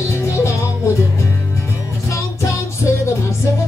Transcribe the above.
Along with it. I sometimes say to myself.